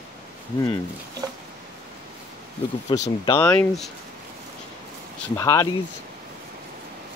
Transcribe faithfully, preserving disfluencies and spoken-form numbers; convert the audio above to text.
Hmm. Looking for some dimes, some hotties.